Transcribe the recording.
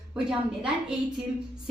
Hocam neden eğitim?